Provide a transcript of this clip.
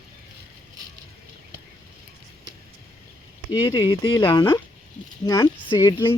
ഈ രീതിയിലാണ് ഞാൻ സീഡ്ലിംഗ്